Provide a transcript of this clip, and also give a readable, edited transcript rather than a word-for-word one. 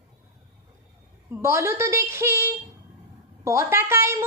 বলো তো দেখি, পতাকায়।